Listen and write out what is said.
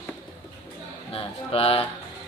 Nah, setelah